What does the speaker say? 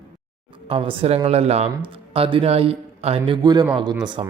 അവസരങ്ങളെല്ലാം അതിനായി അനുകൂലമാകുന്ന സമയം.